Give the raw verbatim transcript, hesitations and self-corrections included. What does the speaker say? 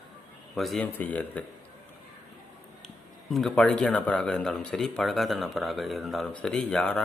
வசியம் செய்யறது. நீங்கள் பழகிய நபராக இருந்தாலும் சரி, பழகாத நபராக இருந்தாலும் சரி, யாராக.